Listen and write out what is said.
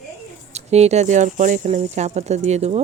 চিনিটা দেওয়ার পরে এখানে আমি চা পাতা দিয়ে দেবো।